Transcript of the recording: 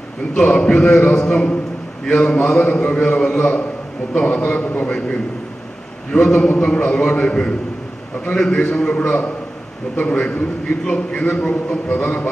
ఎంతో అభ్యుదయ రాష్ట్రం ఇవాళ మాదక ద్రవ్యాల వల్ల మొత్తం అతలాకుతలం అయిపోయింది. యువత మొత్తం కూడా అలవాటు అయిపోయింది. అట్లనే దేశంలో కూడా మొత్తం కూడా అవుతుంది. దీంట్లో కేంద్ర ప్రభుత్వం ప్రధాన.